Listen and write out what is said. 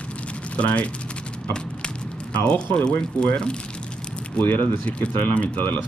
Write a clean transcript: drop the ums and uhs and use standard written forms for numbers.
Trae a ojo de buen cubero, pudieras decir que trae la mitad de las